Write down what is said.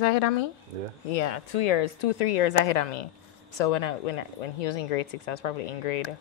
Ahead of me? Yeah. Yeah, 2 years, 2, 3 years ahead of me. So when he was in grade 6, I was probably in grade.